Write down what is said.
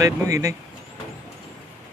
Slide mo, hinay.